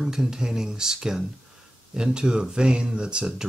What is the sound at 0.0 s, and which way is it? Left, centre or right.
Speech, centre.